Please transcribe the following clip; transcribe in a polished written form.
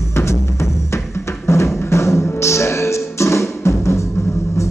Jazz.